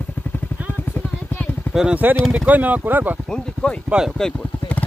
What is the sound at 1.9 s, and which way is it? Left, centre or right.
Speech, right.